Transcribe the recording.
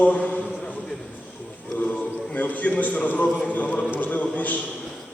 Необхідності розроблення, говорити, можливо, більш.